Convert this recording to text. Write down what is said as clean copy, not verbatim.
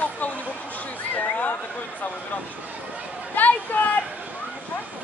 У него пушистая, а? Дай.